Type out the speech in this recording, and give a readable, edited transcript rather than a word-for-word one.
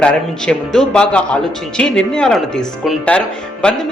ప్రారంభించే ముందు బాగా ఆలోచించి నిర్ణయాలను తీసుకుంటారు.